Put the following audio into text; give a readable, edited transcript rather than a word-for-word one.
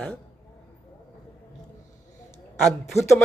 అద్భుతమైన.